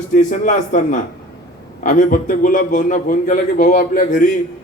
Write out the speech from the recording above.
स्टेशनला असताना आम्ही फक्त गुलाब भाऊंना फोन केला की भाऊ, आपल्या घरी.